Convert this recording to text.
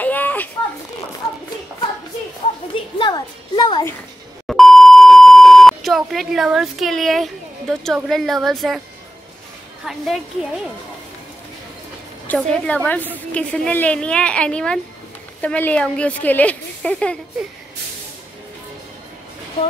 PUBG lover lover. Chocolate lovers के लिए, जो चॉकलेट लवर्स हैं, 100 की है ये। चॉकलेट लवर्स किसी ने लेनी है एनीवन, तो मैं ले आऊँगी उसके लिए।